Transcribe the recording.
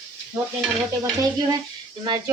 રોટલીનો લોટે બંધાઈ ગયો હે. મારે.